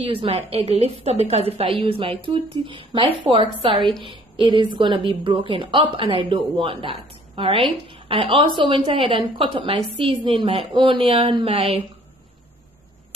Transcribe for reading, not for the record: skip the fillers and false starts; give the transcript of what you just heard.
Use my egg lifter because if I use my fork, sorry, it is gonna be broken up and I don't want that. All right, I also went ahead and cut up my seasoning, my onion, my